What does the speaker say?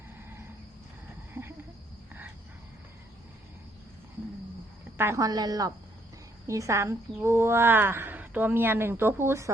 กระต่ายฮอลแลนด์หลบ มีสามตัว ตัวเมียหนึ่งตัวผู้